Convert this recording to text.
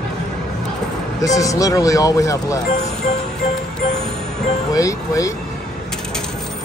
This is literally all we have left. Wait, wait.